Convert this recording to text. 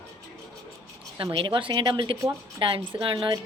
നമുക്കിനി കുറച്ച് കഴിഞ്ഞിട്ട് അമ്പലത്തിൽ പോവാം. ഡാൻസ് കാണുന്നവർ.